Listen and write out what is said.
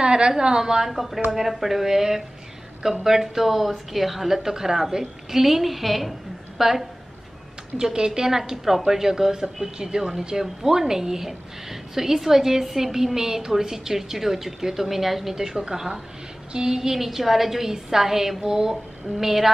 सारा सामान कपड़े वगैरह पड़े हुए हैं, कपबोर्ड तो उसकी हालत तो ख़राब है, क्लीन है बट जो कहते हैं ना कि प्रॉपर जगह सब कुछ चीज़ें होनी चाहिए वो नहीं है। सो इस वजह से भी मैं थोड़ी सी चिड़चिड़ी हो चुकी हूँ। तो मैंने आज नितेश को कहा कि ये नीचे वाला जो हिस्सा है वो मेरा।